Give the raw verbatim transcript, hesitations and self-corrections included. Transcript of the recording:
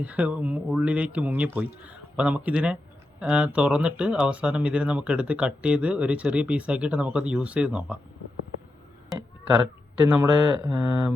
ഉള്ളിലേക്ക് മുങ്ങിപ്പോയി. അപ്പോൾ നമുക്കിതിനെ തുറന്നിട്ട് അവസാനം ഇതിനെ നമുക്കെടുത്ത് കട്ട് ചെയ്ത് ഒരു ചെറിയ പീസാക്കിയിട്ട് നമുക്കത് യൂസ് ചെയ്ത് നോക്കാം. കറക്റ്റ് നമ്മുടെ.